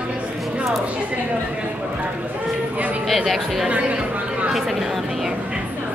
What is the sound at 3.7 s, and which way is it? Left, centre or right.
Chatter, right.